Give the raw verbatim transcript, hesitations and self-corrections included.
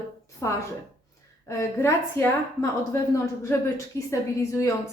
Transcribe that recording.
Twarzy. Gracja ma od wewnątrz grzebyczki stabilizujące.